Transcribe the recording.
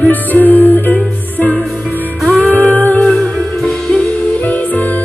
수 있어.